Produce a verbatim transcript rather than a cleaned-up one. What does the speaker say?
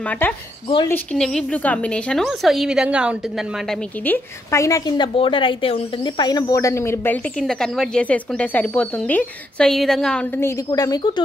అనమాట. గోల్డిష్ కి navy blue combination. So ఈ విధంగా ఉంటుందన్నమాట మీకు ఇది. పైన కింద బోర్డర్ అయితే ఉంటుంది. పైన బోర్డర్ని మీరు బెల్ట్ కింద కన్వర్ట్ చేసేసుకుంటే సరిపోతుంది. సో ఈ విధంగా ఉంటుంది. ఇది కూడా మీకు టూ.